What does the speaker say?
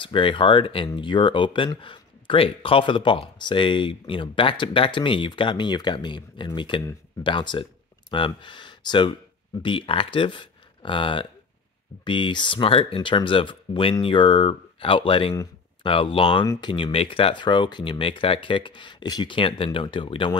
Very hard and you're open, great. Call for the ball. Say, you know, back to me. You've got me, you've got me, and we can bounce it. So be active, be smart in terms of when you're outletting long. Can you make that throw? Can you make that kick? If you can't, then don't do it. We don't want